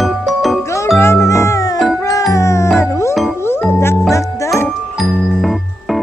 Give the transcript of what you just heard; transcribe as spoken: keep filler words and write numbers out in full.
Go run, anak! Run! Woo, woo! Duck, duck, duck.